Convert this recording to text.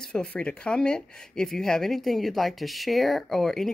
Feel free to comment if you have anything you'd like to share or any